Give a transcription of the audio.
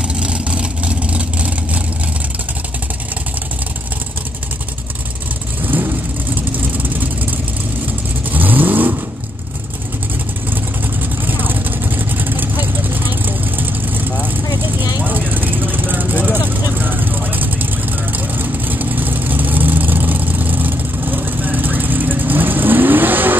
Ow. I hit the ankle. Huh? I got hit in the ankle.